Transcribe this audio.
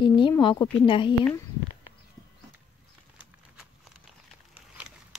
Ini mau aku pindahin.